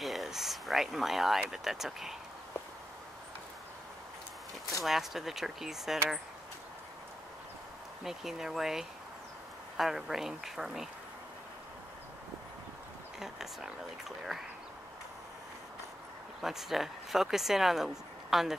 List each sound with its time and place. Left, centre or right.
0.0 s a sound: centre
1.5 s speech: centre
4.8 s speech: centre
8.0 s speech: centre
13.2 s speech: centre
16.3 s speech: centre